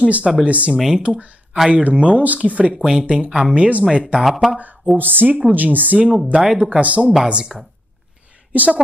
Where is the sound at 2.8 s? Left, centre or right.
Centre.